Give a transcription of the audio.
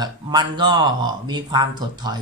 มันก็มีความถดถอย